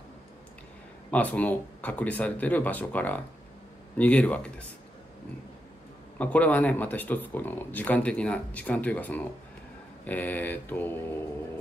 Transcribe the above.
まあ、その隔離されてる場所から逃げるわけです。まあ、これはね、また一つこの時間的な、時間というかその、